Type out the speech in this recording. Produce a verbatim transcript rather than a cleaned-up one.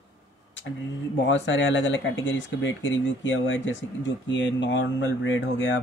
बहुत सारे अलग अलग कैटेगरीज के ब्रेड के रिव्यू किया हुआ है, जैसे कि जो कि है नॉर्मल ब्रेड हो गया।